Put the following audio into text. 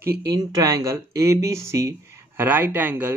कि in triangle ABC right angle।